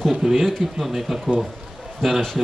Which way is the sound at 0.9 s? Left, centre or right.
Centre.